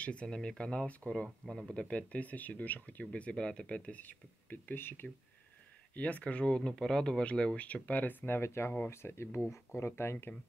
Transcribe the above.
Підпишіться на мій канал, скоро в мене буде 5000 і дуже хотів би зібрати 5000 підписчиків. І я скажу одну пораду важливу, щоб перець не витягувався і був коротеньким.